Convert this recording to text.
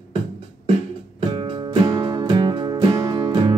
(no speech)